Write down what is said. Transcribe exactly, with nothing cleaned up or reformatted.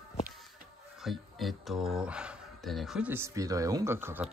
はい、えっと、でね、富士スピードウェイ音楽かかっ